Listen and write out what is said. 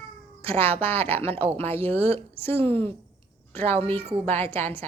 ฆราวาสอะมันออกมาเยอะ ซึ่ง เรามีครูบาอาจารย์